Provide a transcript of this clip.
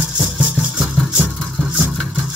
(no speech)